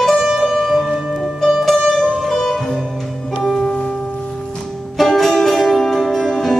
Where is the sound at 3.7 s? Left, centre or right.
Left.